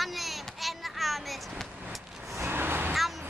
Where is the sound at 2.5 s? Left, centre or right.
Right.